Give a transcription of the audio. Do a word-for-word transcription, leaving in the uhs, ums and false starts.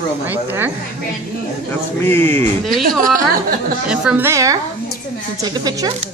Right there. That's me. There you are. And from there, you can take a picture.